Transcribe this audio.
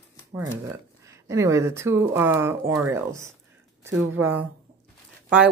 Where is it? Anyway, the two Oreos. Two, buy